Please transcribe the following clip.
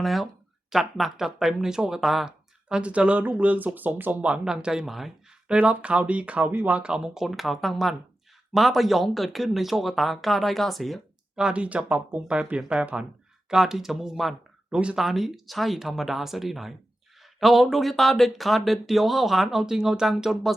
แล้ว จัดหนักจัดเต็มในโชคชะตาท่านจะเจริญรุ่งเรืองสุขสมสมหวังดังใจหมาย ได้รับข่าวดีข่าววิวาห์ข่าวมงคลข่าวตั้งมั่น มาประหยองเกิดขึ้นในโชคชะตากล้าได้กล้าเสีย กล้าที่จะปรับปรุงแปรเปลี่ยนแปรผัน กล้าที่จะมุ่งมั่นดวงชะตานี้ใช่ธรรมดาซะที่ไหน แต่ผมดวงชะตาเด็ดขาดเด็ดเดี่ยวห้าวหาญเอาจริงเอาจังจนประ